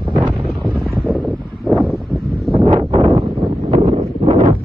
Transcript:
(no speech)